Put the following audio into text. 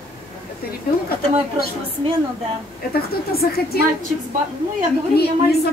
Это ребенка? Это мою прошлую смену, да. Это кто-то захотел? Мальчик с Ну, я говорю, у меня маленький.